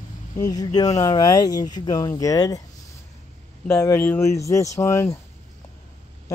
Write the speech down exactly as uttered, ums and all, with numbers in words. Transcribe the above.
These are doing alright. These are going good. About ready to lose this one.